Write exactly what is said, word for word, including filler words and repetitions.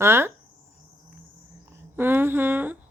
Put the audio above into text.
А? Угу.